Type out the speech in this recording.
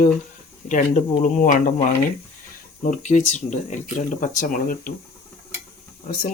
2 പൂളും മൂവാണ്ടൻ മാങ്ങയും നുറുക്കി വെച്ചിട്ടുണ്ട്. എനിക്ക് 2 പച്ചമുളക് ഇട്ടു.